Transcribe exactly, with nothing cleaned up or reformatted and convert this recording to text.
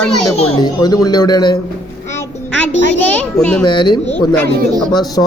രണ്ട് പുള്ളി. ഒരു പുള്ളി എവിടെയാണ്? അടിയിലെ. ഒന്ന് മേലെയും ഒന്ന് അടിയിലും. അപ്പൊ.